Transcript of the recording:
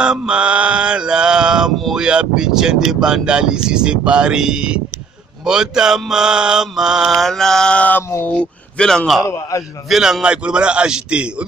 Malamu ya Pichende Bandal, ici c'est Paris. Mbotama malamu. Vie na nga, vie na ngai, koloba na age te.